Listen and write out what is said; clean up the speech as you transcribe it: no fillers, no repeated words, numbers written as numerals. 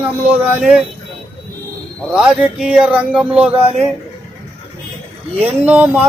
రంగంలో కానీ రాజకీయ రంగంలో కానీ ఎన్నో.